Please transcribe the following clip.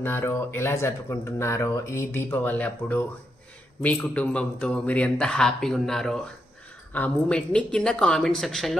ఎలా జరుపుకుంటున్నారో ఈ దీపావళి అప్పుడు మీ కుటుంబంతో మీరు ఎంత హ్యాపీగా ఉన్నారో ఆ మూమెంట్ని కింద కామెంట్ సెక్షన్లో.